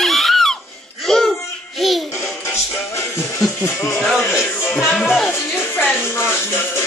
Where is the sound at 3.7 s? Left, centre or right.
Left.